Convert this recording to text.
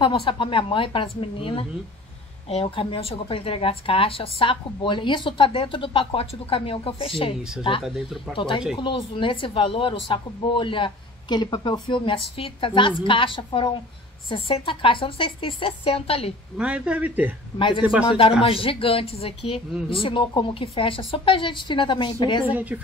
Pra mostrar pra minha mãe, para as meninas. Uhum. É, o caminhão chegou para entregar as caixas, saco bolha. Isso tá dentro do pacote do caminhão que eu fechei. tá? Sim, isso já tá dentro do pacote. Então tá incluso nesse valor o saco bolha, aquele papel filme, as fitas, as caixas foram 60 caixas. Eu não sei se tem 60 ali. Mas deve ter. Mas eles mandaram umas gigantes aqui. Ensinou como que fecha. Super gente fina também a empresa. Super gente.